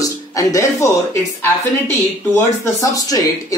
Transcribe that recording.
And therefore its affinity towards the substrate